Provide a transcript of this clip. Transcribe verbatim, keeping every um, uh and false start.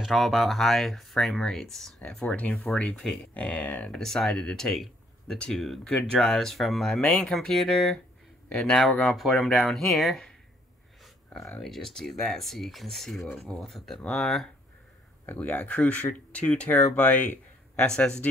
It's all about high frame rates at fourteen forty p. And I decided to take the two good drives from my main computer, and now we're gonna put them down here. Uh, let me just do that so you can see what both of them are. Like we got Crucial two terabyte S S D.